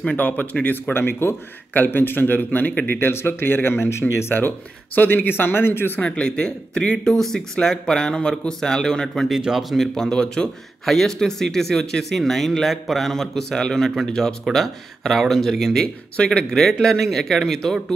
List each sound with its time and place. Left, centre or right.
0.0 s a man's voice: left
0.9 s speech: left
1.7 s a man's voice: left
3.0 s speech: left
4.4 s speech: left
6.0 s speech: centre
9.4 s speech: centre
9.8 s speech: centre